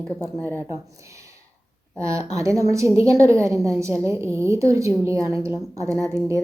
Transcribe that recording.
നിങ്ങൾക്ക് പറഞ്ഞു തരാം കേട്ടോ. ആദ്യം നമ്മൾ ചിന്തിക്കേണ്ട ഒരു കാര്യം എന്താണെന്ന് വെച്ചാൽ, ഏതൊരു ജോലിയാണെങ്കിലും അതിനതിന്റേതായ.